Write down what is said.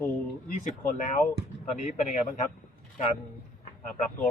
Full 20 คนแล้ว ตอนนี้เป็นยังไงบ้างครับ การปรับตัว